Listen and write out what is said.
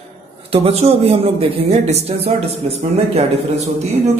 तो बच्चों अभी हम लोग देखेंगे डिस्टेंस और डिस्प्लेसमेंट में क्या डिफरेंस होती है, जो।